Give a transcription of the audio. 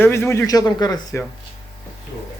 Я візьму дівчатам карася. Все.